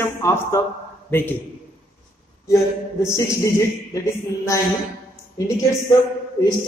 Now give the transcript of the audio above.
Of the vehicle. Here the 6 digit, that is 9, indicates the